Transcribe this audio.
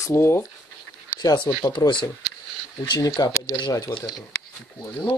Слов. Сейчас вот попросим ученика подержать вот эту штуковину.